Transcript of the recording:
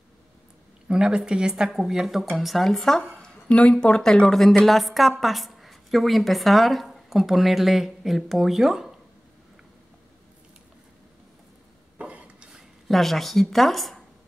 Una vez que ya está cubierto con salsa, no importa el orden de las capas. Yo voy a empezar con ponerle el pollo, las rajitas.